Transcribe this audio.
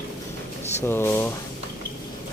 So.